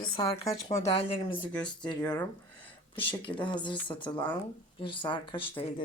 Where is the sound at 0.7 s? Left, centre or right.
Centre.